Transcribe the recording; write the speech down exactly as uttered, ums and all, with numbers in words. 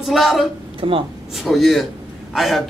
Ladder. Come on. So yeah, I have.